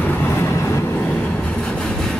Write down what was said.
(no speech)